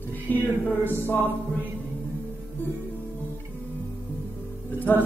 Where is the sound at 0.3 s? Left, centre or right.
Left.